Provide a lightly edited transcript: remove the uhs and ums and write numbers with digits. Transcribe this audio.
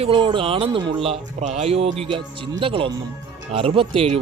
ആണെന്നുമുള്ള പ്രായോഗിക ചിന്തകളൊന്നും 67.